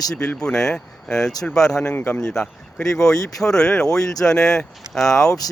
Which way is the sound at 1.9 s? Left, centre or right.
Left.